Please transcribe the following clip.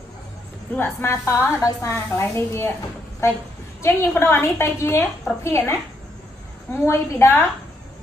គ្រូដាក់ស្មើតដោយសារកន្លែងនេះវាតិចអញ្ចឹងយើងបដូរអានេះទៅជាប្រភាគណា1 2ដង។